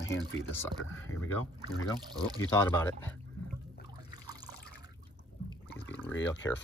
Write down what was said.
Hand feed this sucker. Here we go. Here we go. Oh, he thought about it. He's being real careful.